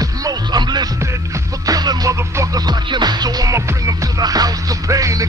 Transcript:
Most I'm listed for killing motherfuckers like him, so I'ma bring him to the house of pain.